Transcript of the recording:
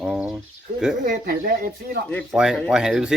อ๋อ คือเฮ็ดให้แต่เอฟซีเนาะ ปล่อยให้เอฟซี